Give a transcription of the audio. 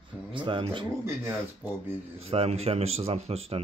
Wstałem, No, tak lubię nieraz po obiedzie. Wstałem, musiałem jeszcze zamknąć ten.